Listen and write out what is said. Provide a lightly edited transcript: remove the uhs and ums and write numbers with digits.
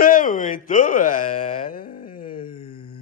Muito bem.